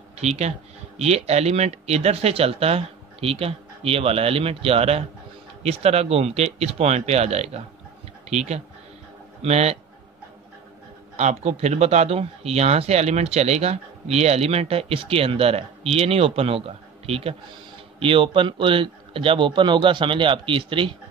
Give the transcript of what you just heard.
ठीक है। ये एलिमेंट इधर से चलता है, ठीक है, ये वाला एलिमेंट जा रहा है, इस तरह घूम के इस पॉइंट पे आ जाएगा, ठीक है। मैं आपको फिर बता दूं, यहाँ से एलिमेंट चलेगा, ये एलिमेंट है, इसके अंदर है, ये नहीं ओपन होगा, ठीक है। ये ओपन जब ओपन होगा समझ लें आपकी इस्त्री।